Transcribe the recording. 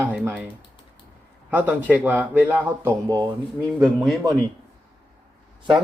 ให้ใหม่ เฮาต้องเช็คว่าเวลาเฮาตรงบ่ มีเบิ่งบ่เห็นบ่นี่